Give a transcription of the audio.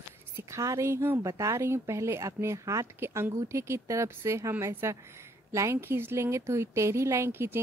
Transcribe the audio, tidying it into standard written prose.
सिखा रही हूँ, बता रही हूँ। पहले अपने हाथ के अंगूठे की तरफ से हम ऐसा लाइन खींच लेंगे, थोड़ी टेढ़ी लाइन खींचेंगे।